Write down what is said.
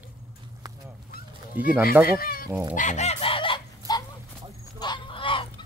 이게 난다고?